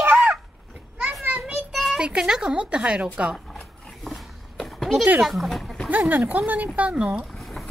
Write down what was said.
ママ見て。一回中持って入ろうか。持てるかな。何何、こんなにいっぱいあんの？